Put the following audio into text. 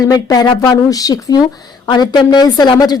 Helmet પહેરાવવાનું શીખવ્યું અને તેમને સલામત.